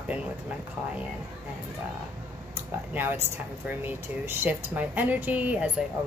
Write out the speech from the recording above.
With my client, and but now it's time for me to shift my energy, as I always.